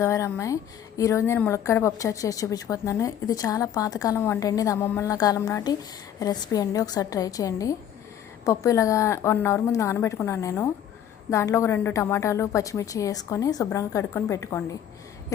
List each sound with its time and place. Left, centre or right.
0.0 s a woman's voice: centre